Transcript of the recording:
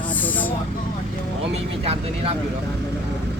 อ๋อมีจานตัวนี้รับอยู่เนาะ